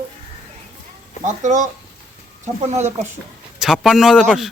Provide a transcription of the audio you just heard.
মাত্র 56,500। 56,500।